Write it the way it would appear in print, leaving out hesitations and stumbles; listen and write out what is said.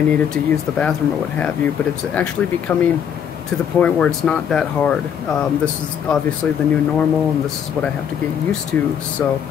Needed to use the bathroom or what have you, but it's actually becoming to the point where it's not that hard. This is obviously the new normal, and this is what I have to get used to. So.